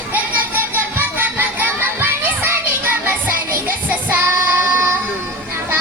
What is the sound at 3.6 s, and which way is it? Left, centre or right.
Child singing, right.